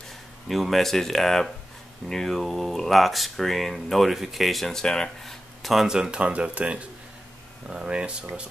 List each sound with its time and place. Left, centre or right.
0.5 s speech: centre
5.9 s speech: centre